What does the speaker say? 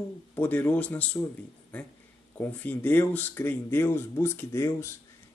Poderoso na sua vida, né? Confie em Deus, creia em Deus, busque Deus.